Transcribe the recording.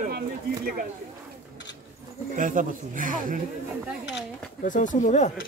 पैसा वसूल। पैसा वसूल हो गया।